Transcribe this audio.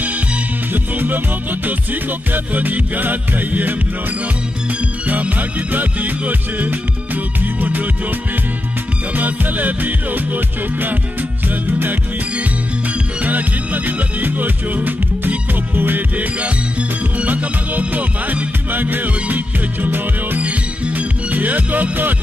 Jothumbe moko to siko ketho nyinga kayiem nono. Kama gidwa dhi goche to giwuondo jopiny. Kama sele biro gochoka chaluna kidi. To kara gin ma gidwa dhi gocho gikopo wedega. Thum ma kamago komani gima ng'eyo nikech oloyogi. Yiego kod.